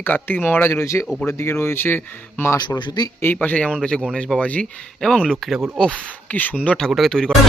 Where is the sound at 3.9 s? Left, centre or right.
Centre.